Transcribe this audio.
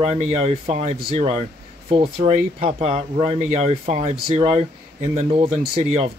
Romeo 50, 43 Papa Romeo 50 in the northern city of